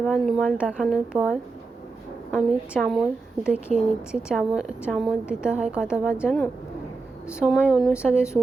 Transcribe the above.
এবার রুমাল দেখানোর পর আমি চামর দেখিয়ে নিচ্ছি। চামর দিতে হয় কতবার জানো? সময় অনুসারে।